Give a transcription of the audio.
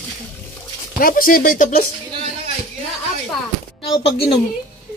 Napa si Vita Plus? Naa pa. Ako pag inom.